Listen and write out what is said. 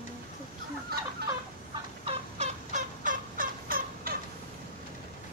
So cute.